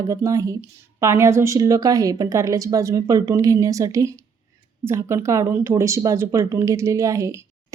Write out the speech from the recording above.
नाही. पाणी अजून शिल्लक आहे, पण कारल्याची बाजू मी पलटून घेण्यासाठी झाकण काढून थोडीशी बाजू पलटून घेतलेली आहे.